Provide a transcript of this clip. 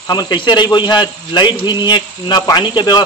हमन कैसे रहिबो? यहाँ लाइट भी नहीं है, ना पानी के व्यवस्था।